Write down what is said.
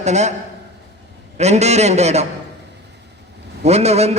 ரெண்டே ரெண்டு இடம். ஒன்று வந்து.